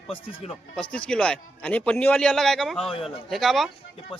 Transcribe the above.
35 kilo. 35 kilo आहे. आणि हे पन्नीवाली अलग आहे का मग? हो, अलग. हे का बा? हे.